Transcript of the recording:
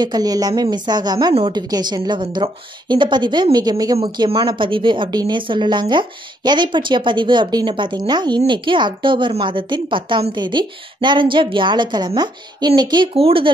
வீடியோக்கள் எல்லாமே மிஸ் ஆகாமல் நோட்டிஃபிகேஷனில் வந்துடும். இந்த பதிவு மிக மிக முக்கியமான பதிவு அப்படின்னே சொல்லலாங்க. எதை பற்றிய பதிவு அப்படின்னு பார்த்தீங்கன்னா, இன்னைக்கு அக்டோபர் மாதத்தின் 10ஆம் தேதி நிறைஞ்ச வியாழக்கிழமை. இன்னைக்கு கூடுதல்